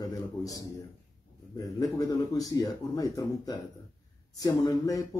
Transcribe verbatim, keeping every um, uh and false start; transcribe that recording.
Della poesia. L'epoca della poesia ormai è tramontata. Siamo nell'epoca